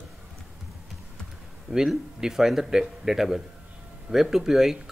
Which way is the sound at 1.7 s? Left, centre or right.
Centre.